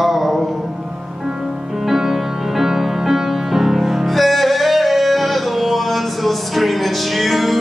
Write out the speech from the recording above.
They're the ones who'll scream at you.